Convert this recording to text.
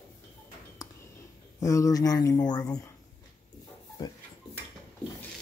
Well, there's not any more of them. But.